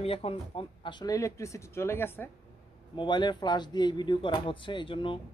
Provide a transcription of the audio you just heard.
আমি এখন আসলে ইলেকট্রিসিটি চলে গেছে, মোবাইলের ফ্ল্যাশ দিয়ে এই ভিডিও করা হচ্ছে, এই জন্য।